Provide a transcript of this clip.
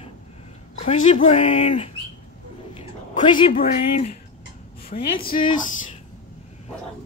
Crazy brain. Crazy brain. Francis.